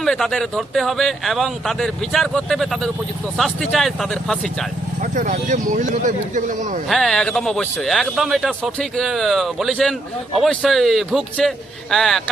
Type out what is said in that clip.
তাদের ধরতে হবে এবং তাদের বিচার করতে হবে, তাদের উপযুক্ত শাস্তি চাই, তাদের ফাঁসি চাই। আচ্ছা, রাজ্যে মহিলাতে ভুগছে বলে মনে হয়? হ্যাঁ, একদম অবশ্যই, একদম এটা সঠিক বলেছেন, অবশ্যই ভুগছে।